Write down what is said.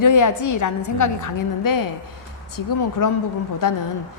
해야지라는 생각이 강했는데 지금은 그런 부분보다는.